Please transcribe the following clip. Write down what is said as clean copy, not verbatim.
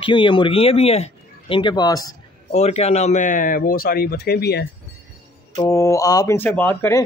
रखी हुई हैं, मुर्गियाँ भी हैं इनके पास और क्या नाम है वो सारी बतखें भी हैं। तो आप इनसे बात करें।